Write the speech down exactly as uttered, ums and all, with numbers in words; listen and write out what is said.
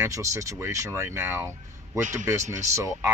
Financial situation right now with the business. So I